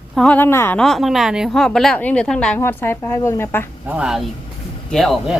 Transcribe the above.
ทางฮอดทางหน้าเนาะทางหน้านี่ฮอดบ่แล้วยังเหลือทางดังฮอดใช้ไปให้เบิ่งหน่อยปะ ทั้งหลายอีกแกะออกเนี่ย